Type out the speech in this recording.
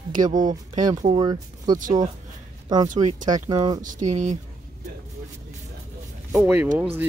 Gible, Panpour, Blitzle, Bounsweet, Techno, Steenie. Oh wait, what was the